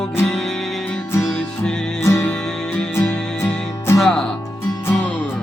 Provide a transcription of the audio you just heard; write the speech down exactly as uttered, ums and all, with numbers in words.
깃드시. 하나, 둘.